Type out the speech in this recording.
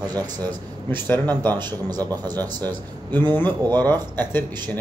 Baxacaqsınız, müştəri ilə danışığımıza baxacaqsınız. Ümumi olaraq ətir işinin.